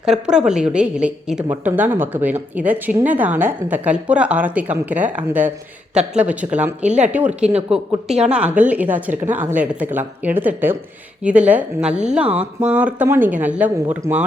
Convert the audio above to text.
கற்பூரவள்ளியுடைய இலை, இது மட்டும்தான் நமக்கு வேணும். இதை சின்னதான இந்த கற்பூர ஆரத்தி காமிக்கிற அந்த தட்டில் வச்சுக்கலாம். இல்லாட்டி ஒரு குட்டியான அகல் ஏதாச்சும் இருக்குன்னா அதில் எடுத்துக்கலாம். எடுத்துட்டு இதில் நல்லா ஆத்மார்த்தமாக நீங்கள் நல்லா ஒரு